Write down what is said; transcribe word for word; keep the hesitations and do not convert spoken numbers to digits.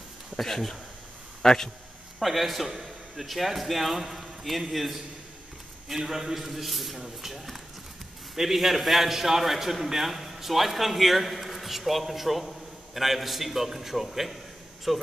Action. Action. All right, guys, so the Chad's down in his, in the referee's position. Turn over, Chad. Maybe he had a bad shot or I took him down. So I come here, sprawl control, and I have the seatbelt control, okay? So if